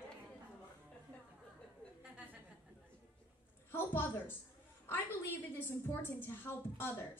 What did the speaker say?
Help others. I believe it is important to help others.